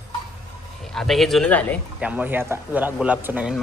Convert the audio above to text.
आता हे जुने झाले, त्यामुळे हे आता जरा गुलाबचं नवीन.